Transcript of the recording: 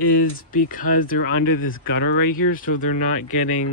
Is because they're under this gutter right here, so they're not getting